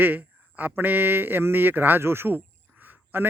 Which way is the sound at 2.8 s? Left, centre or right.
Right.